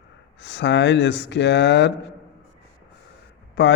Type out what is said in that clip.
Sine square pi.